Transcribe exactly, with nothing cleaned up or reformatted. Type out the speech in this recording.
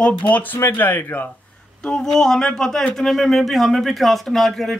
और बॉक्स में जाएगा। तो वो हमें पता है इतने में मैं भी हमें भी क्राफ्ट ना करे।